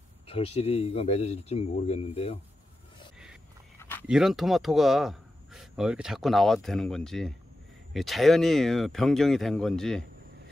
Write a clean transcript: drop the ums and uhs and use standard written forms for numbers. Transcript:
결실이 이거 맺어질지 모르겠는데요. 이런 토마토가 이렇게 자꾸 나와도 되는 건지, 자연이 변경이 된 건지.